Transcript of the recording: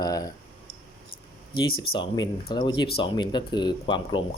22 มิลเขาเรียกว่า 22 มิลก็คือความกลม